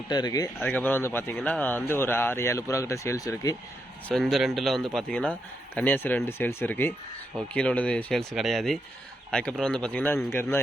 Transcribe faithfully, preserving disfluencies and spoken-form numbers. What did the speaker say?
முட்டை இருக்குது. அதுக்கப்புறம் வந்து பார்த்தீங்கன்னா வந்து ஒரு ஆறு ஏழு புறா கிட்ட சேல்ஸ் இருக்குது. ஸோ இந்த ரெண்டில் வந்து பார்த்தீங்கன்னா கன்னியாஸ்திரி ரெண்டு சேல்ஸ் இருக்குது. ஸோ கீழே உள்ளது சேல்ஸ் கிடையாது. அதுக்கப்புறம் வந்து பார்த்தீங்கன்னா இங்கேருந்து.